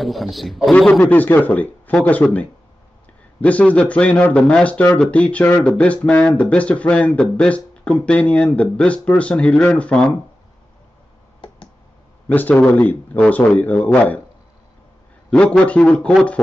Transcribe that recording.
51. Read with me, please, carefully. Focus with me. This is the trainer, the master, the teacher, the best man, the best friend, the best companion, the best person he learned from, Mr. Walid. Oh, sorry, Wael. Look what he will quote.